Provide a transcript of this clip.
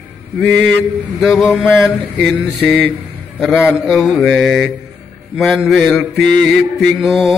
With the woman in she run away, man will be bingung.